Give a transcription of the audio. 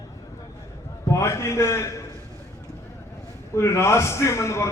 പാർട്ടിന്റെ ഒരു രാഷ്ട്രീയം എന്ന്.